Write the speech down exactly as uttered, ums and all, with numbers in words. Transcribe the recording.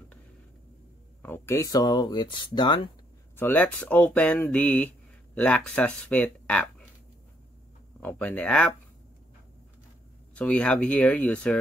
Okay, so it's done. So let's open the Laxasfit app. Open the app. So we have here user.